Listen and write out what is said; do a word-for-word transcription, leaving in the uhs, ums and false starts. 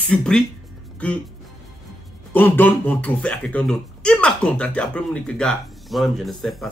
Surpris que on donne mon trophée à quelqu'un d'autre. Il m'a contacté après, il m'a dit que gars, moi-même je ne sais pas.